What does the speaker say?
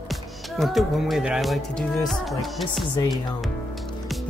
One way that I like to do this, like this is a